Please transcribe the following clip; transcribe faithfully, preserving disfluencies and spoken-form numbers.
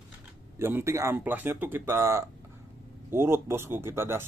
Yang penting amplasnya tuh kita urut bosku, kita das.